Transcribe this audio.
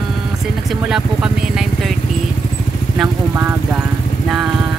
Nagsimula po kami 9:30 ng umaga na.